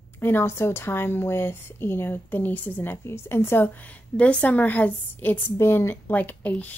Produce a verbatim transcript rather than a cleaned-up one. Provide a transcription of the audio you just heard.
And also time with, you know, the nieces and nephews. And so this summer has, it's been like a